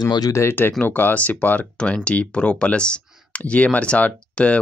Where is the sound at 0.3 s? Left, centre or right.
Left.